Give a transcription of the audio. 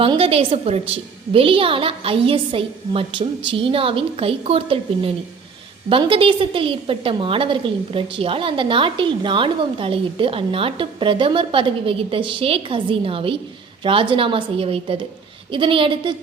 வங்கதேச புரட்சி வெளியான ISI மற்றும் சீனாவின் கைகோர்த்தல் பின்னணி. வங்கதேசத்தில் ஏற்பட்ட மாணவர்களின் புரட்சியால் அந்த நாட்டில் இராணுவம் தலையிட்டு அந்நாட்டு பிரதமர் பதவி வகித்த ஷேக் ஹசீனாவை ராஜினாமா செய்ய வைத்தது. இதனையடுத்து